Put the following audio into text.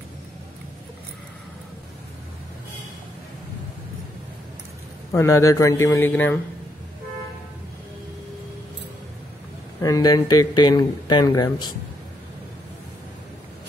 Another 20 milligram, and then take 10 grams.